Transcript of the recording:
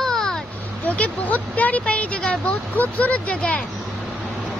जो कि बहुत प्यारी प्यारी जगह है, बहुत खूबसूरत जगह है।